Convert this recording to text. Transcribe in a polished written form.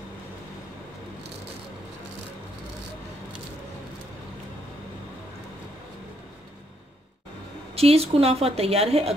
चीज़ कुनाफा तैयार है।